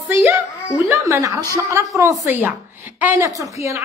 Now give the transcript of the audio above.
ولا ما نعرفش نقرا فرنسية. أنا تركيه.